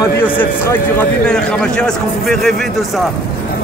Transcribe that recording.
Rabbi Yosef Srak, du Rabbi Melech HaMashiach, est-ce qu'on pouvait rêver de ça?